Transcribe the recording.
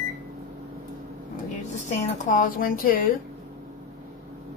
I'll use the Santa Claus one too.